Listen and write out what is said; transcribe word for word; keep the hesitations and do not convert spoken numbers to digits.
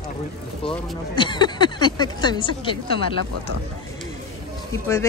Les puedo arruinar su foto. Que también se quiere tomar la foto. Y pues